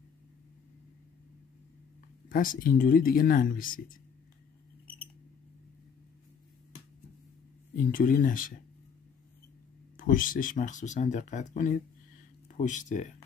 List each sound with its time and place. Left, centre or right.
2.2 s speech: left
7.7 s speech: left
9.9 s speech: left